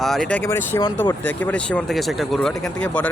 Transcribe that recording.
আর এটা একেবারে সীমান্তবর্তী, একেবারে সীমান্ত গেছে একটা গরুহাট। এখান থেকে বর্ডার।